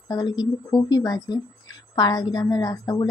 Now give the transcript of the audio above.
রাস্তাগুলো কিন্তু খুবই বাজে। পাড়া গ্রামের রাস্তাগুলো।